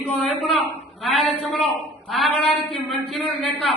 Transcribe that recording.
ఇంకో వైపున రాయలసీమలో తాగడానికి మంచినీళ్ళు లేక.